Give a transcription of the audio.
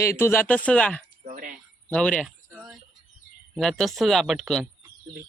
ए, तू जातस जा. गौऱ्या, जातस जा पटकन.